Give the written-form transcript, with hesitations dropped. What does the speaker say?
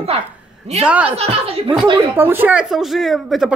Как? Нет, зараза не Мы, получается, уже это.